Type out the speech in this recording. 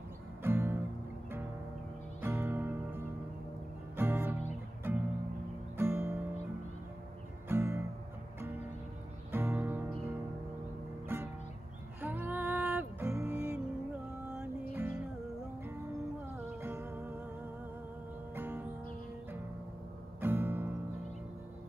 I've been running a long while.